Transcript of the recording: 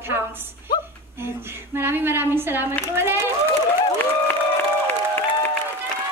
Counts. And maraming maraming salamat po ulit.